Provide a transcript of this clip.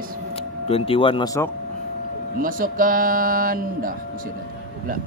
21 masuk. Masukkan dah, masih dah. Pula.